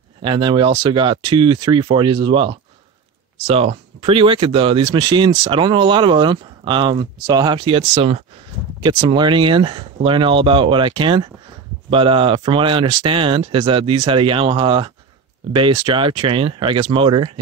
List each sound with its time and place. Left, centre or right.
0.2 s speech: centre